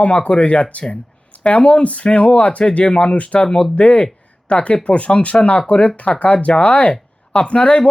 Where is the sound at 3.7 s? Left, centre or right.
Left.